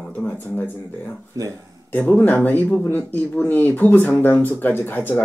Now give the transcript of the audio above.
경우도 마찬가지인데요. 네. 대부분 아마 이분이 부부 상담소까지 가져가.